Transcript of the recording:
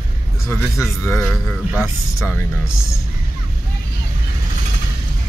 So this is the bus terminus.